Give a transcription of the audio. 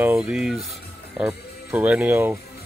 These are perennial.